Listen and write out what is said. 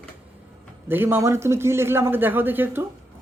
দেখি মামানি, তুমি কি লিখলে আমাকে দেখাও দেখি একটু।